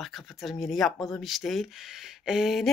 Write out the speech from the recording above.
Kapatırım yine, yapmadığım iş değil. Ne